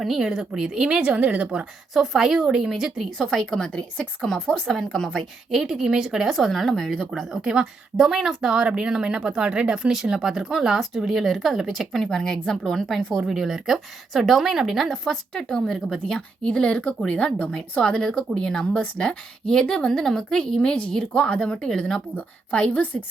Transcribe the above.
பண்ணி எழுதக்கூடியது. இமேஜை வந்து எழுத போகிறோம். So ஃபைவோட image 3, so 5, 3, 6, 4, 7, 5. எயிட்டுக்கு இமேஜ் கிடையாது. ஸோ அதனால நம்ம எழுதக்கூடாது, ஓகேவா? Domain of the R அப்படின்னு நம்ம என்ன பார்த்தோம்? ஆல்ரெடி டெஃபினேஷனில் பார்த்துருக்கோம். லாஸ்ட் வீடியோவில் இருக்குது, அதில் போய் செக் பண்ணி பாருங்கள். எக்ஸாம்பிள் 1.4 வீடியோவில் இருக்குது. ஸோ டொமைன் அப்படின்னா அந்த ஃபஸ்ட்டு டேர்ம் இருக்குது பார்த்தியா, இதில் இருக்கக்கூடியதான் டொமைன். ஸோ அதில் இருக்கக்கூடிய நம்பர்ஸில் எது வந்து நமக்கு இமேஜ் இருக்கோ அதை மட்டும் எழுதுனா போதும். 5, 6.